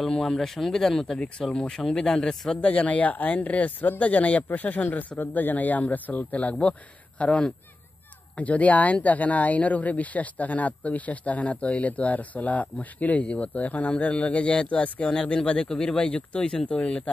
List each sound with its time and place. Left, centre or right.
0.0 s a man's voice: centre
15.7 s a man's voice: centre
16.0 s speech: left